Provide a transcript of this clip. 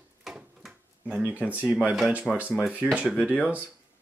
And you can see my benchmarks in my future videos.